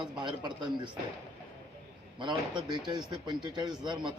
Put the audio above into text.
आज बाहेर पडताना दिसतंय. मला वाटतं 42 ते 45 हजार मत.